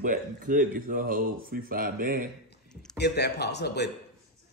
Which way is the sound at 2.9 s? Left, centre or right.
Left.